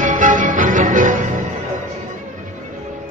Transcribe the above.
(no speech)